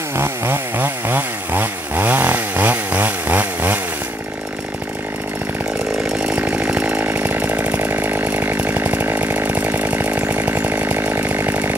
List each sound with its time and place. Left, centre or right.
0.2 s chainsaw: right
6.1 s chainsaw: centre